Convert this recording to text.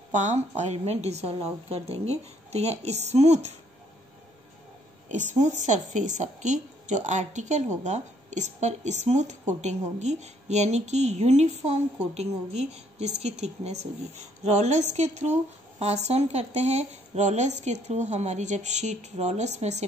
Palm oil में dissolve out कर देंगे। तो यह स्मूथ सरफेस आपकी जो आर्टिकल होगा इस पर स्मूथ कोटिंग होगी, यानी कि यूनिफॉर्म कोटिंग होगी जिसकी थिकनेस होगी। रोलर्स के through pass on करते हैं। रोलर्स के थ्रू हमारी जब शीट रोलर्स में से